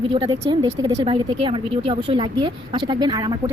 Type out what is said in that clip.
ভিডিওটা দেখছেন দেশ থেকে দেশের বাইরে থেকে, আমার ভিডিওটি অবশ্যই লাইক দিয়ে পাশে থাকবেন। আর আমার।